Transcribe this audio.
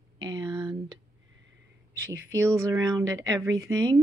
And she feels around at everything.